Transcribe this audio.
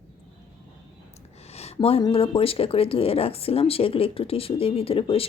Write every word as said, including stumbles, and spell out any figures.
বয়ামগুলো পরিষ্কার করে ধুয়ে রাখছিলাম, সেগুলো একটু টিস্যু দিয়ে ভিতরে পরিষ্কার।